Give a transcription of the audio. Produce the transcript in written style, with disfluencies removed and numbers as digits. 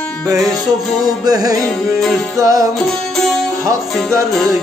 Bey sofu bey müstam, hak sigarı.